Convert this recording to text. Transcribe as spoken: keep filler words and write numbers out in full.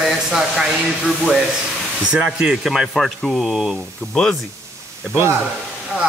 Essa Cayenne Turbo S. E será que, que é mais forte que o, que o Buzz? É Buzz? Cara,